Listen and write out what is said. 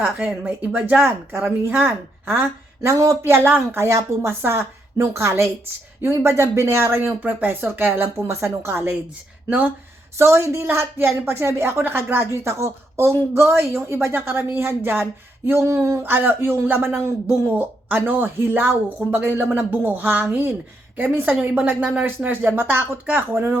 Akin, may iba dyan, karamihan, ha? Nangopya lang, kaya pumasa nung college. Yung iba dyan, binayaran yung professor, kaya lang pumasa nung college, no? So, hindi lahat yan. Yung pag sinabi, ako nakagraduate ako, unggoy, yung iba dyan, karamihan dyan, yung laman ng bungo, ano, hilaw. Kumbaga yung laman ng bungo, hangin. Kaya minsan yung ibang nagna-nurse-nurse dyan, matakot ka kung ano.